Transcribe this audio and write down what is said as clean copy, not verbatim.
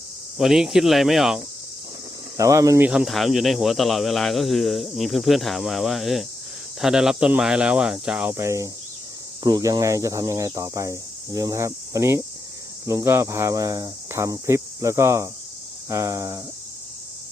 วันนี้คิดอะไรไม่ออก แต่ว่ามันมีคำถามอยู่ในหัวตลอดเวลาก็คือมีเพื่อนๆถามมาว่า เออถ้าได้รับต้นไม้แล้วอ่ะจะเอาไป ปลูกยังไงจะทำยังไงต่อไปอย่าลืมนะครับ วันนี้ ลุงก็พามาทำคลิปแล้วก็